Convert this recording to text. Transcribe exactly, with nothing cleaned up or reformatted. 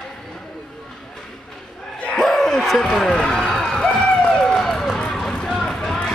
Woo, Tipper!